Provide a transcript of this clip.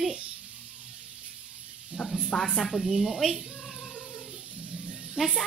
Pasa po nimo, oy. Nasa